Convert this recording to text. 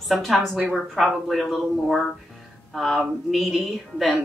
Sometimes we were probably a little more needy than